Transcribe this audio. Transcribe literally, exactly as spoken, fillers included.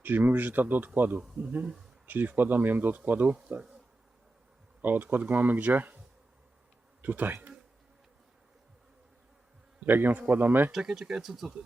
Czyli mówisz, że ta do odkładu. Mhm. Czyli wkładamy ją do odkładu. Tak. A odkład mamy gdzie? Tutaj. Jak ją wkładamy? Czekaj, czekaj, co, co ty?